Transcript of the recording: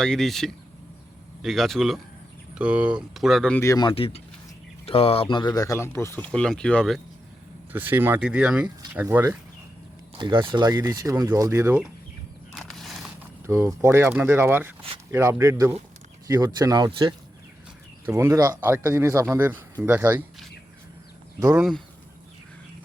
লাগিয়ে দিয়েছি এই গাছগুলো। তো ফুরাডন দিয়ে মাটিটা আপনাদের দেখালাম, প্রস্তুত করলাম কিভাবে। তো সেই মাটি দিয়ে আমি একবারে এই গাছটা লাগিয়ে দিয়েছি এবং জল দিয়ে দেবো। তো পরে আপনাদের আবার এর আপডেট দেবো কি হচ্ছে না হচ্ছে। তো বন্ধুরা, আরেকটা জিনিস আপনাদের দেখাই। ধরুন।